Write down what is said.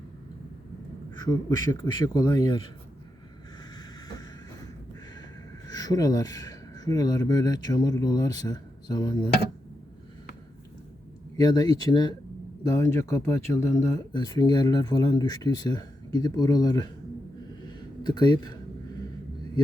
Şu ışık ışık olan yer. Şuralar böyle çamur dolarsa zamanla ya da içine daha önce kapı açıldığında süngerler falan düştüyse gidip oraları tıkayıp.